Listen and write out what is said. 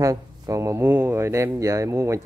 Hơn. Còn mà mua rồi đem về mua ngoài.